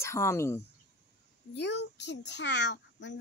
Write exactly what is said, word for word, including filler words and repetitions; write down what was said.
Tommy. You can tell when.